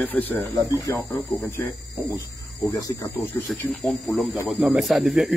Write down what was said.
Fait ça. La Bible dit en 1 Corinthiens 11, au verset 14, que c'est une honte pour l'homme d'avoir. Non, mais ça devient.